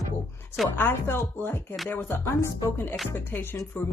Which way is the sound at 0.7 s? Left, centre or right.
Left.